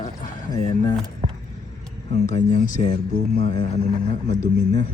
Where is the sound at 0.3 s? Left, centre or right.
Left.